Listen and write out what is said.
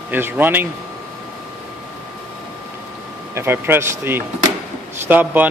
Is running. If I press the stop button,